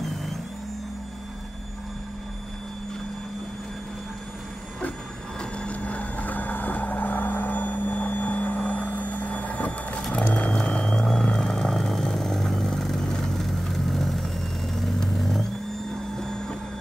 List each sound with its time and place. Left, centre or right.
5.4 s vehicle: left